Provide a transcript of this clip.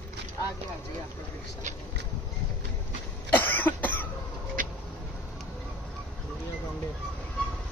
आगे आ जाइए आप लोग रिक्शा।